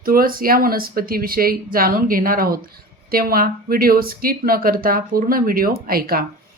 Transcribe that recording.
तुळस या वनस्पतीविषयी जाणून घेणार आहोत. तेव्हा व्हिडिओ स्किप न करता पूर्ण व्हिडिओ ऐका.